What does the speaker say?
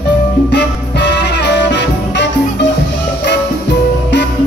(no speech)